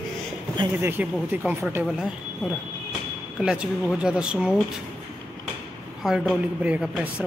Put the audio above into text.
ये देखिए बहुत ही कंफर्टेबल है और क्लच भी बहुत ज़्यादा smooth, hydraulic brake है, प्रेशर।